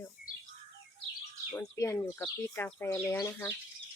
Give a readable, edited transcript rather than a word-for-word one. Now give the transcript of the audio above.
ป้วนเปี้ยนอยู่กับพี่กาแฟแล้วนะคะ